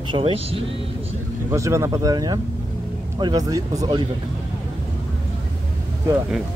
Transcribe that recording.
Pieprzowej. Warzywa na patelnię. Oliwa z oliwek. Tyle.